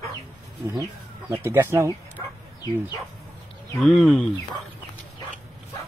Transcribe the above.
Matigas na oh.